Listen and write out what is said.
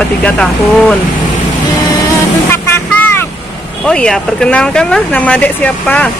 3 tahun. 4 tahun. Oh iya, perkenalkanlah nama adik siapa?